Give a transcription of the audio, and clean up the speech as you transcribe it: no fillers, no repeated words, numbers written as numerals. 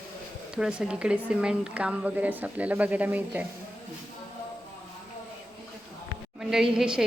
थोडं सगळीकडे सिमेंट काम वगैरे असं आपल्याला बघायला मिळतं आहे. मंडळी, हे.